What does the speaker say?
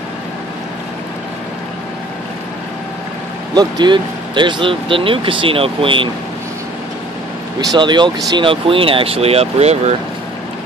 Look, dude, there's the new Casino Queen. We saw the old Casino Queen actually upriver.